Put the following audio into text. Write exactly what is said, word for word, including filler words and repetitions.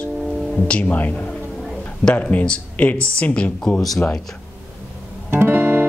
D minor. That means it simply goes like.